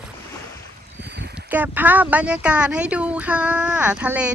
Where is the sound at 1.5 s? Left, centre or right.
Centre.